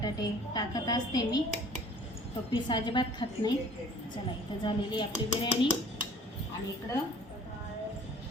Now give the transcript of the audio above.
बटाटे टाकत असते मी, तो पीस अजिबात खात नाही. चला, इथं झालेली आपली बिर्याणी आणि इकडं.